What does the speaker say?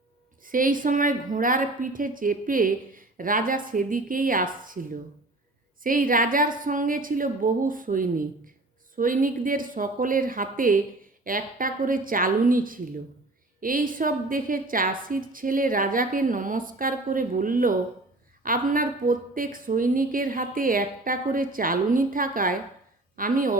সেই সময় ঘোড়ার পিঠে চেপে রাজা সেদিকেই আসছিল। সেই রাজার সঙ্গে ছিল বহু সৈনিক। সৈনিকদের সকলের হাতে একটা করে চালুনি ছিল। এই সব দেখে চাষির ছেলে রাজাকে নমস্কার করে বলল, আপনার প্রত্যেক সৈনিকের হাতে একটা করে চালুনি থাকায় আমি।